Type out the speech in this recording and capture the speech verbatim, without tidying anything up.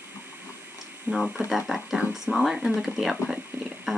And I'll put that back down smaller and look at the output video, uh,